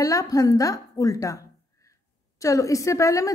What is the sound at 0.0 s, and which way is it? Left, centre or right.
A woman's voice, left.